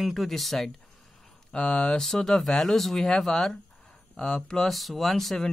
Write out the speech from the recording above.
To this side. So the values we have are plus 170.